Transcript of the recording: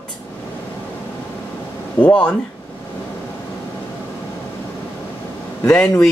1, then we